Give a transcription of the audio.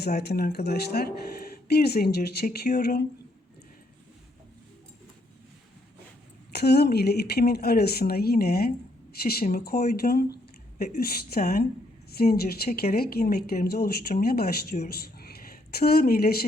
Zaten arkadaşlar bir zincir çekiyorum. Tığım ile ipimin arasına yine şişimi koydum ve üstten zincir çekerek ilmeklerimizi oluşturmaya başlıyoruz. Tığım ile